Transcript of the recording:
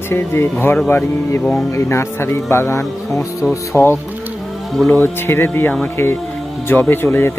যে ঘর বাড়ি এবং এই নার্সারি বাগান সমস্ত শখগুলো ছেড়ে দিয়ে আমাকে জবে চলে যেতে।